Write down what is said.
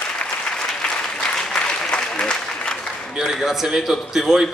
Il mio ringraziamento a tutti voi.